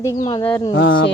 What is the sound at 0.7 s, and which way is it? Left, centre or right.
Speech, left.